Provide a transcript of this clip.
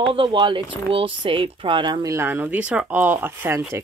All the wallets will say Prada Milano. These are all authentic.